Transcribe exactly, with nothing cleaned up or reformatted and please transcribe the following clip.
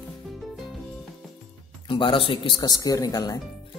बारह सौ इक्कीस का स्क्वायर निकालना है।